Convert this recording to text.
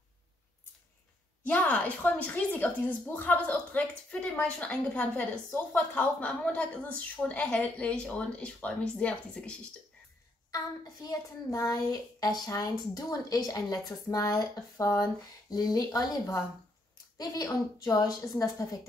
Ja, ich freue mich riesig auf dieses Buch, habe es auch direkt für den Mai schon eingeplant, werde es sofort kaufen. Am Montag ist es schon erhältlich und ich freue mich sehr auf diese Geschichte. Am 4. Mai erscheint Du und ich ein letztes Mal von Lily Oliver. Vivi und Josh sind das perfekte